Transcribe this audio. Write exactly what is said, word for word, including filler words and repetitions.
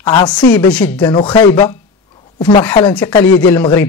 عصيبة جدا وخايبة وفي مرحلة انتقالية ديال المغرب.